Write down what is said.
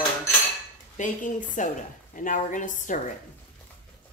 Baking soda. And now we're going to stir it.